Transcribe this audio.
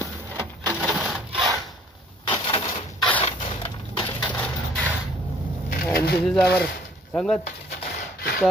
And this is our Sangat.